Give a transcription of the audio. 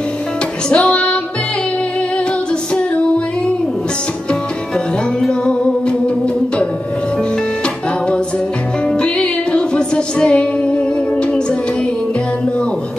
So I built a set of wings, but I'm no bird. I wasn't built for such things. I ain't got no.